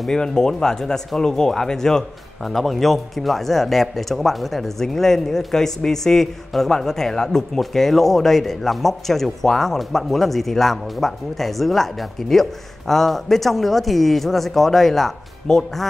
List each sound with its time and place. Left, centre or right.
0.0 s speech: centre